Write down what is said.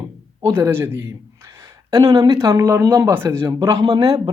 O derece diyeyim. En önemli tanrılarından bahsedeceğim. Brahma ne?